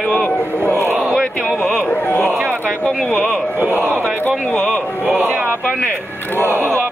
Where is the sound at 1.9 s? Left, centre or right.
Left.